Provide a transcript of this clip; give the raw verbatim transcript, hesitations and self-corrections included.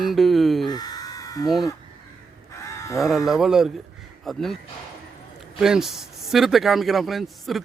ரெண்டு மூணு வேறு லெவலில் இருக்குது. அது ஃப்ரெண்ட்ஸ், சிறுத்தை காமிக்கிறேன் ஃப்ரெண்ட்ஸ், சிறுத்தை.